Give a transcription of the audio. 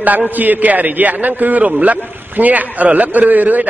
ដឹងជាកិរិយៈហ្នឹង គឺរំលឹកភ្ញាក់រលឹករឿយរឿយ។